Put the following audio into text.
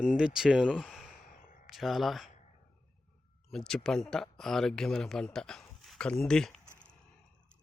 కంది చేను చాలా మంచి పంట, ఆరోగ్యమైన పంట కంది.